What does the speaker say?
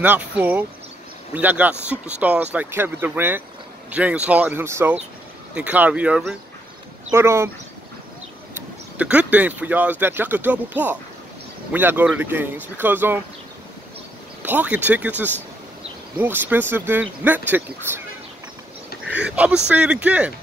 Not full when y'all got superstars like Kevin Durant, James Harden himself, and Kyrie Irving. But the good thing for y'all is that y'all could double park when y'all go to the games, because parking tickets is more expensive than net tickets. I'ma say it again.